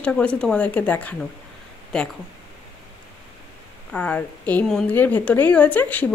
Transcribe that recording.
চেষ্টা করেছি তোমাদেরকে দেখানোর, দেখো। আর এই মন্দিরের ভেতরেই রয়েছে শিব।